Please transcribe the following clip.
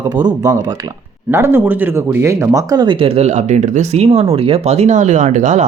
போகிறோம், வாங்க பார்க்கலாம். நடந்து முடிஞ்சிருக்கக்கூடிய இந்த மக்களவை தேர்தல் அப்படின்றது சீமானுடைய 14 ஆண்டு கால